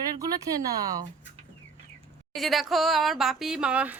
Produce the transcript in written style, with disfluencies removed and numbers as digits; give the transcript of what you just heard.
গুলো খেয়ে নাও। এই যে দেখো আমার বাপি মা।